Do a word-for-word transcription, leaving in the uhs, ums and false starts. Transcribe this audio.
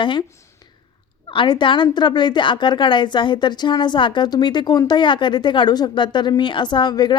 आहे. आणि त्यानंतर आपल्याला इथे आकार काढायचा आहे. तर छान असा आकार तुम्ही इथे कोणताही आकार इथे काढू शकता. तर मी असा वेगळा.